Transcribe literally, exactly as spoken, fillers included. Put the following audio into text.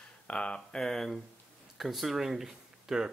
Uh, and considering the